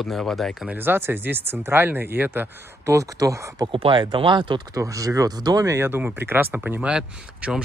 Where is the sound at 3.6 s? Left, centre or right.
Right.